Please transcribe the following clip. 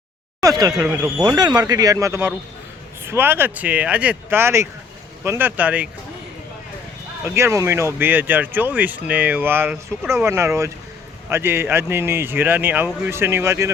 નમસ્કાર ખેડૂત મિત્રો, ગોંડલ માર્કેટ યાર્ડમાં તમારું સ્વાગત છે. આજે તારીખ 15 તારીખ 11મો મહિનો 2024ને વાર શુક્રવારના રોજ આજની જીરાની આવક વિશેની વાત કરીએ.